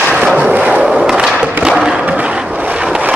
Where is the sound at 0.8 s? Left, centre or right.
Centre.